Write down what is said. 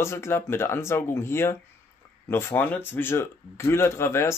Drosselklappe mit der Ansaugung hier nach vorne zwischen Kühlertraverse.